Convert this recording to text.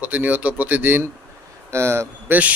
প্রতিনিয়ত প্রতিদিন বেশ।